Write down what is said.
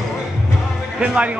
Pin lighting.